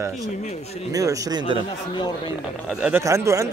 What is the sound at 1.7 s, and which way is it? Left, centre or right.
Speech, centre.